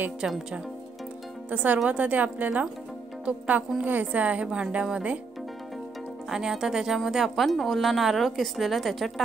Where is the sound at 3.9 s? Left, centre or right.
Right.